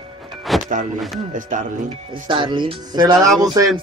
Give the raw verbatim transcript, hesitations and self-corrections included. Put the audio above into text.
Starling, Starling, Starling. Se la damos en.